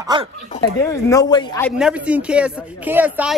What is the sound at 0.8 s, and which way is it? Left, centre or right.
Speech, centre.